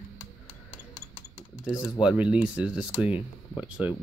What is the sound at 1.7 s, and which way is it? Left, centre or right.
Speech, centre.